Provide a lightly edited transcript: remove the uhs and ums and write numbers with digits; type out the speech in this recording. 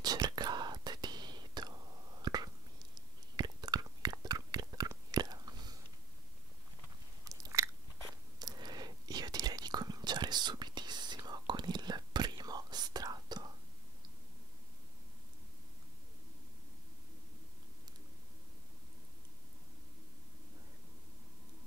Cercate di dormire, dormire, dormire, dormire. Io direi di cominciare subitissimo con il primo strato.